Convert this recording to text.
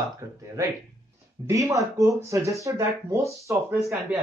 बात करते हैं, right. DeMarco suggested that most software can be